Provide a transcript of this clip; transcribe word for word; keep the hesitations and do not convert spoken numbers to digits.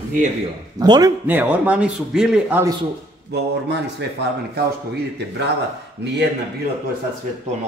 Nije bila. Znači, Molim? Ne, ormani su bili, ali su ormani sve farbani, kao što vidite, brava, nijedna bila, to je sad sve to novo.